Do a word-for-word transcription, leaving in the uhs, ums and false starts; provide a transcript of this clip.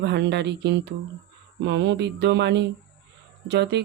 ভাণ্ডারী কিন্তু মম বিদ্যমানে। যতে।